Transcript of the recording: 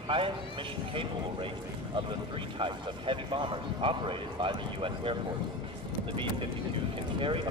Highest mission capable rate of the three types of heavy bombers operated by the U.S. Air Force. The B-52 can carry